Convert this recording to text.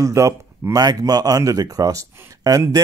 Up magma under the crust, and